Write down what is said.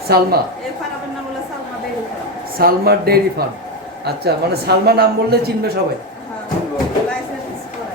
সালমা। এই ফার্মের নাম হলো Salma dairy farm. Salma dairy farm. আচ্ছা, মানে সালমা নাম বললে চিনবে সবাই। হ্যাঁ, লাইসেন্স করা।